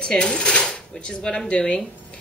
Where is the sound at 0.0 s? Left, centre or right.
Centre.